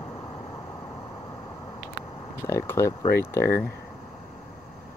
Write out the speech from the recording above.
That clip right there.